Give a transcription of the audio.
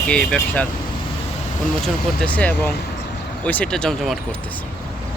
কে ব্যবসার উন্মোচন করতেছে এবং ওই সাইডটা জমজমাট করতেছে।